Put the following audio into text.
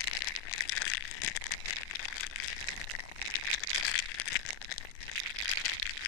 (no speech)